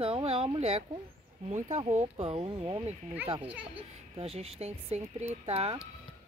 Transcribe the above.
É uma mulher com muita roupa, ou um homem com muita roupa. Então a gente tem que sempre estar.